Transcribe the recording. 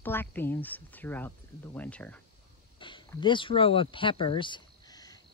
Black beans throughout the winter. This row of peppers